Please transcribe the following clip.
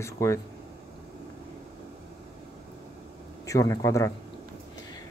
Происходит. Черный квадрат.